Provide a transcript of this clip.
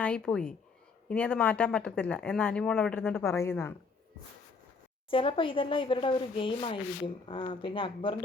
ആയിപ്പോയി, ഇനി അത് മാറ്റാൻ പറ്റത്തില്ല എന്ന് അനുമോൾ അവിടെ ഇരുന്നിട്ട് പറയുന്നതാണ്. ചിലപ്പോൾ ഇതെല്ലാം ഇവരുടെ ഒരു ഗെയിമായിരിക്കും. പിന്നെ അക്ബറിന്റെ.